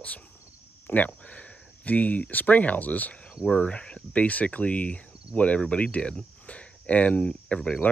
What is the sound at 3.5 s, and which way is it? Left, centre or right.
Speech, centre.